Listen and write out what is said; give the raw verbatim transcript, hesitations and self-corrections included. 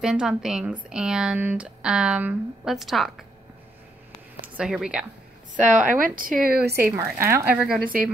Spent on things, and um, let's talk. So here we go. So I went to Save Mart. I don't ever go to Save Mart.